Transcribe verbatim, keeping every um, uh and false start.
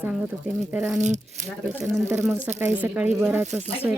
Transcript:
सांगत होते मी तर. आणि त्याच्यानंतर मग सकाळी सकाळी बराच असं स्वयंपाक.